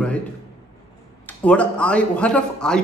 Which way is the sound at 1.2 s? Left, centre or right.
Centre.